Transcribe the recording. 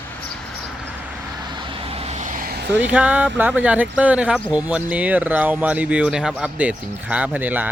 สวัสดีครับร้านปัญญาแทรกเตอร์นะครับผมวันนี้เรามารีวิวนะครับอัปเดตสินค้าภายในร้าน